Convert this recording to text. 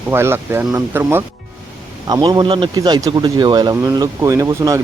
व्हायला लागते. आणि नंतर मग अमोल म्हणला नक्की जायचं कुठं जेवायला. मी म्हणलं कोयनेपासून.